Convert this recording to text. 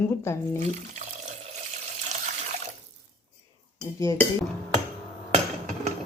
தண்ணி ஊற்றியாச்சு.